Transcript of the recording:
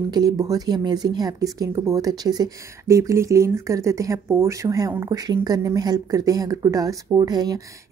के लिए बहुत ही अमेजिंग है। आपकी स्किन को बहुत अच्छे से डीपली क्लीन कर देते हैं। पोर्स जो हैं उनको श्रिंक करने में हेल्प करते हैं। अगर कोई डार्क स्पॉट है या।